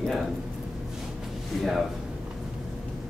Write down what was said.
End, we have.